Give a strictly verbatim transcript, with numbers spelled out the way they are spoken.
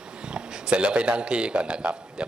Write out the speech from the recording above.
เสร็จแล้วไปนั่งที่ก่อนนะครับเดี๋ยว